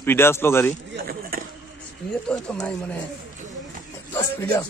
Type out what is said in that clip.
স্পিডে আসলো গাড়ি? স্পিডে তো এত নাই, মানে তো স্পিডে আসলো।